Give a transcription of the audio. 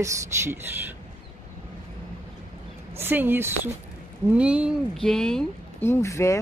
Investir. Sem isso, ninguém investe.